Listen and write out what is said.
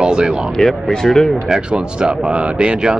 All day long. Yep, we sure do. Excellent stuff. Dan Johnson.